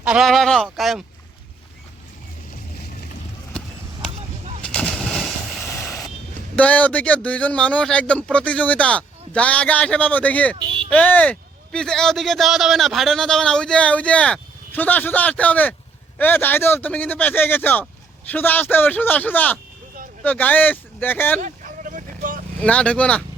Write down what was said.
আর আর আর কায়েম। তো ওদিকে দুইজন মানুষ একদম প্রতিযোগিতা, যায় আগে আসে পাবো দেখি। এই পিছে ওদিকে যাওয়া যাবে না, ভাড়া না যাবে না, ওই যে ওই যে সুদা সুদা আসতে হবে। এ জাহিদুল, তুমি কিন্তু পেছিয়ে গেছো, সুদা আসতে হবে, সুদা সুদা। তো গাইস দেখেন, না ঢুকবো না।